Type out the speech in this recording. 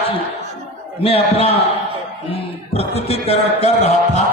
में अपना प्रस्तुतिकरण कर रहा था।